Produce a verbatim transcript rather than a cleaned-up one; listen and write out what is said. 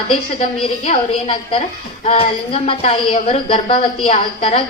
ಆದೇಶದ ಮೇರೆಗೆ ಅವ್ರು ಏನಾಗ್ತಾರ, ಆ, ಲಿಂಗಮ್ಮ ತಾಯಿಯವರು ಗರ್ಭವತಿ ಆಗ್ತಾರ.